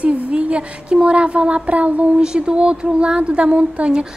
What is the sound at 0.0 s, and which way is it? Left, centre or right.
Speech, right.